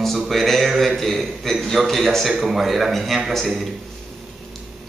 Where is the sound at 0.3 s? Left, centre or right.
Centre.